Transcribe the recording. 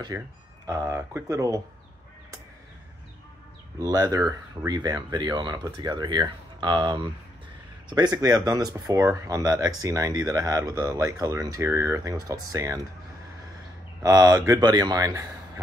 Here. Quick little leather revamp video I'm gonna put together here. So basically I've done this before on that XC90 that I had with a light color interior. I think it was called Sand. Good buddy of mine.